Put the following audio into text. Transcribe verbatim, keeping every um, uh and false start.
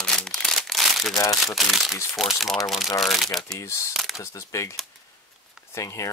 that's what these, these four smaller ones are. You got these, this, this big thing here.